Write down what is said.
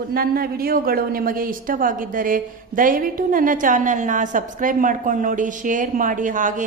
ನನ್ನ ವಿಡಿಯೋಗಳು ನಿಮಗೆ ಇಷ್ಟವಾಗಿದ್ದರೆ ದಯವಿಟ್ಟು ನನ್ನ ಚಾನಲ್ನ ಸಬ್ಸ್ಕ್ರೈಬ್ ಮಾಡ್ಕೊಂಡು ನೋಡಿ, ಶೇರ್ ಮಾಡಿ, ಹಾಗೆ.